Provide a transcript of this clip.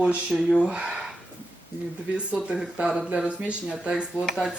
Площею 0,02 гектара для розміщення та експлуатації.